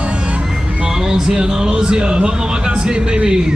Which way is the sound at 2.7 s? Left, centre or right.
Right.